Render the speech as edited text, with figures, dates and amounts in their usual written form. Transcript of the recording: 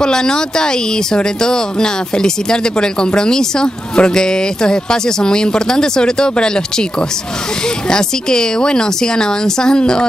Por la nota y sobre todo, nada, felicitarte por el compromiso, porque estos espacios son muy importantes, sobre todo para los chicos. Así que bueno, sigan avanzando.